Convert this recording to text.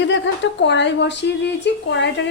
দেখো একটা কড়াই বসিয়ে দিয়েছি, কড়াইটাকে।